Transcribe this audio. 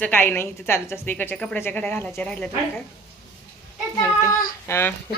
काही नाही, इथे चालूच असते. इकडच्या कपड्याच्या घड्या घालायच्या राहिल्या तर काय. हां.